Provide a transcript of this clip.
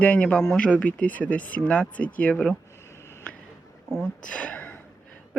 День вам може обійтися десь 17 євро. От.